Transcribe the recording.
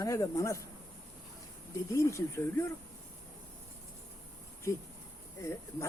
Ve Manas dediğin için söylüyorum ki.